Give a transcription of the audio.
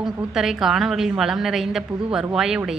கூத்தரை கானவர்களின் வளம் நிறைந்த புது வருவாயை உடைய.